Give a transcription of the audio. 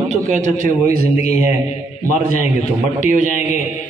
तो कहते थे वही ज़िंदगी है, मर जाएंगे तो मट्टी हो जाएंगे।